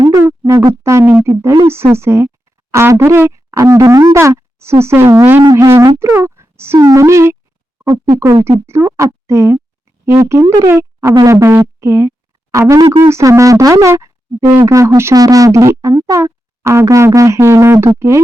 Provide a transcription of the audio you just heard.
ನಗುತ್ತಾ ನಿಂತಿದ್ದಳು ಸೊಸೆ. ಆದರೆ ಅಂದಿನಿಂದ ಸೊಸೆ ಏನು ಹೇಳಿದ್ರೂ ಸುಮ್ಮನೆ ಒಪ್ಪಿಕೊಳ್ತಿದ್ಲು ಅತ್ತೆ. ಏಕೆಂದರೆ ಅವಳ ಭಯಕ್ಕೆ. ಅವಳಿಗೂ ಸಮಾಧಾನ, ಬೇಗ ಹುಷಾರಾಗ್ಲಿ ಅಂತ ಆಗಾಗ ಹೇಳೋದು ಕೇಳಿ.